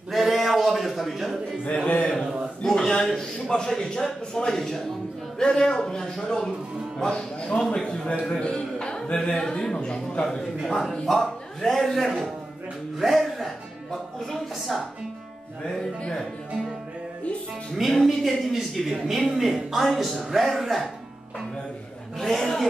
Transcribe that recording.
R R olabilir tabii canım. R R. Bu yani şu başa geçer, bu sona geçer. R R olur yani şöyle olur. Bak. Şu andaki R R. R R değil mi hocam? Yukarıdaki. Ha, bak R R bu. R R. Bak uzun kısa. R R. Mimmi dediğimiz gibi. Mimmi. Aynısı. R R. R R. R.